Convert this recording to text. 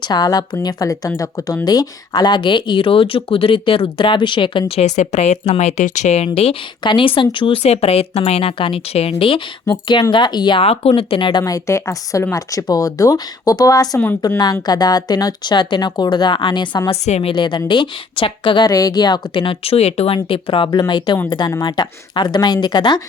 చాలా పుణ్య ఫలితం దక్కుతుంది. అలాగే ఈరోజు కుదిరితే రుద్రాభిషేకం చేసే ప్రయత్నం అయితే చేయండి. కనీసం చూసే ప్రయత్నమైనా కానీ చేయండి. ముఖ్యంగా ఈ ఆకును తినడం అయితే అస్సలు మర్చిపోవద్దు. ఉపవాసం ఉంటున్నాం కదా, తినొచ్చా తినకూడదా అనే సమస్య ఏమీ లేదండి. చక్కగా రేగి ఆకు తినొచ్చు, ఎటువంటి ప్రాబ్లం అయితే ఉండదన్నమాట. అర్థమైంది కదా?